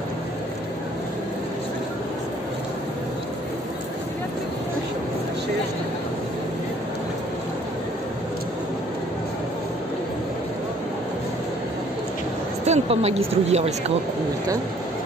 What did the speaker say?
Стенд по магистру дьявольского культа.